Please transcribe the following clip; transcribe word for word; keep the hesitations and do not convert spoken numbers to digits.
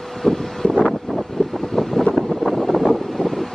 (no speech)